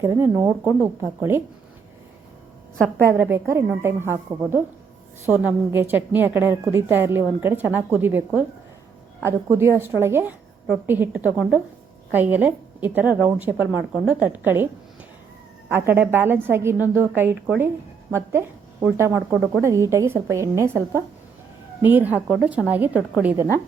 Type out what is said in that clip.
ನೋಡಿಕೊಂಡು ಉಪ್ಪು ಹಾಕ್ಕೊಳ್ಳಿ. ಸಪ್ಪೆ ಆದರೆ ಬೇಕಾದ್ರೆ ಇನ್ನೊಂದು ಟೈಮ್ ಹಾಕ್ಕೋಬೋದು. ಸೊ ನಮಗೆ ಚಟ್ನಿ ಆ ಕಡೆ ಕುದೀತಾ ಇರಲಿ, ಒಂದು ಕಡೆ ಚೆನ್ನಾಗಿ ಕುದಿಬೇಕು. ಅದು ಕುದಿಯೋ ಅಷ್ಟರೊಳಗೆ ರೊಟ್ಟಿ ಹಿಟ್ಟು ತೊಗೊಂಡು ಕೈಯಲ್ಲೇ ಈ ಥರ ರೌಂಡ್ ಶೇಪಲ್ಲಿ ಮಾಡಿಕೊಂಡು ತಟ್ಕೊಳ್ಳಿ. ಆ ಕಡೆ ಬ್ಯಾಲೆನ್ಸ್ ಆಗಿ ಇನ್ನೊಂದು ಕೈ ಇಟ್ಕೊಳ್ಳಿ, ಮತ್ತು ಉಲ್ಟಾ ಮಾಡಿಕೊಂಡು ಕೂಡ ನೀಟಾಗಿ ಸ್ವಲ್ಪ ಎಣ್ಣೆ, ಸ್ವಲ್ಪ ನೀರು ಹಾಕ್ಕೊಂಡು ಚೆನ್ನಾಗಿ ತೊಟ್ಕೊಳ್ಳಿ ಇದನ್ನು.